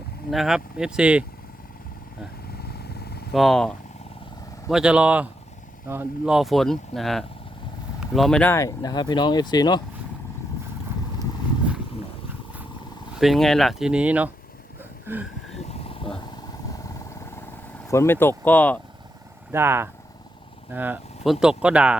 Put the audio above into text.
นะครับ FC ก็ ว่าจะรอ เนาะรอฝนนะฮะ รอไม่ได้นะครับพี่น้อง FC เนาะ เป็นไงล่ะทีนี้เนาะ ฝนไม่ตกก็ ด่า นะฮะฝนตกก็ด่า